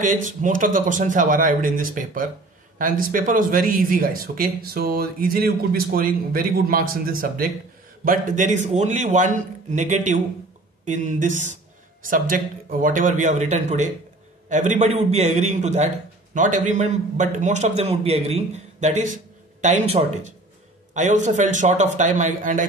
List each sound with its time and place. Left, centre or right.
0.4 s a man's voice: right